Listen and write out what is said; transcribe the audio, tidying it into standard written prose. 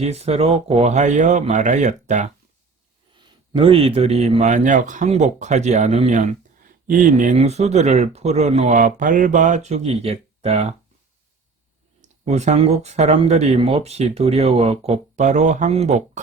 거짓으로 고하여 말하였다. 너희들이 만약 항복하지 않으면 이 맹수들을 풀어놓아 밟아 죽이겠다. 우산국 사람들이 몹시 두려워 곧바로 항복하였다.